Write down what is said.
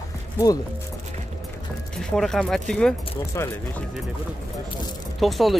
Bo'ldi. Telefon raqami aytdikmi? 90 551 35. 90.